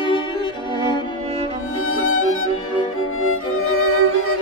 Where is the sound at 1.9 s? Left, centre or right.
Left.